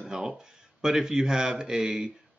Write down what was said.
Help. But if you have a